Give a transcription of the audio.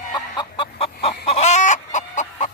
(no speech)